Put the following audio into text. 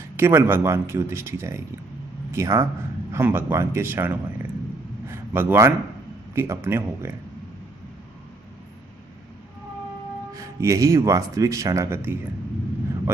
केवल भगवान की ओर दृष्टि जाएगी कि हाँ, हम भगवान के शरण हो गए, भगवान के अपने हो गए। यही वास्तविक शरणागति है। और।